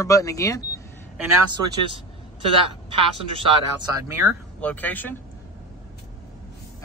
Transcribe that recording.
Button again, and now switches to that passenger side outside mirror location.